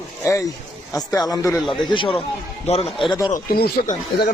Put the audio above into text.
এই আস্তে, আলহামদুলিল্লাহ। দেখি সরো, ধরো না, এটা ধরো। তুমি উঠছো কেন? এ জায়গা।